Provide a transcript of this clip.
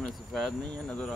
सफ़ेद नहीं है नज़र।